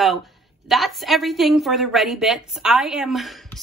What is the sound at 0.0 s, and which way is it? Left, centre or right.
A woman's voice, centre.